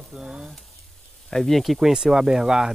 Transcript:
Aí vim aqui conhecer o Abelardo.